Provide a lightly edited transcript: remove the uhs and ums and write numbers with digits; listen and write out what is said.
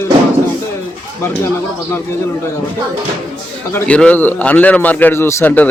అంటే భర్తీ అన్న కూడా 14 కేజీలు ఉంటాయి కాబట్టి అక్కడ. ఈరోజు ఆన్లైన్ మార్కెట్ చూస్తుంటే.